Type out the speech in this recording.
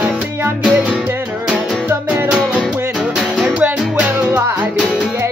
I see I'm getting thinner and it's the middle of winter. And when will I be